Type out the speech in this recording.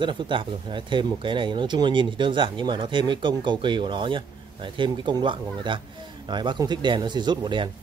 Rất là phức tạp rồi. Đấy, thêm một cái này, nói chung là nhìn thì đơn giản nhưng mà nó thêm cái công cầu kỳ của nó nhá. Đấy, thêm cái công đoạn của người ta. Đấy, bác không thích đèn nó sẽ rút bộ đèn.